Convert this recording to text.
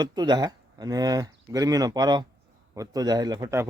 વધતું જાય અને ગરમીનો પારો વધતો જાય, એટલે ફટાફટ.